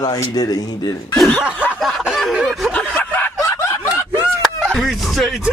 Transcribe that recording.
No, he did it. He did it. We straight to